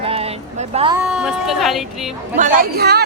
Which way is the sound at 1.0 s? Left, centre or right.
Centre.